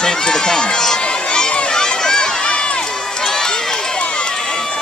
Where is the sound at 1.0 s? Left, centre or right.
Left.